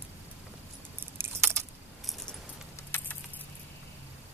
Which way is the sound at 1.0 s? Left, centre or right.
Centre.